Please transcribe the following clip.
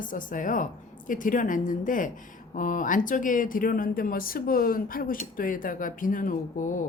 들였었어요. 이렇게 들여놨는데 안쪽에 들여놓는데 뭐 수분 8, 90도에다가 비는 오고.